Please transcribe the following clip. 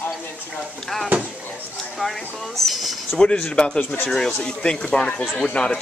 Barnacles. So what is it about those materials that you think the barnacles would not